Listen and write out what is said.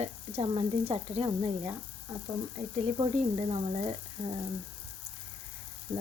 ചമ്മന്തിയും ചട്ടണിയും ഒന്നുമില്ല. അപ്പം ഇഡ്ഡലി പൊടിയുണ്ട്. നമ്മൾ എന്താ.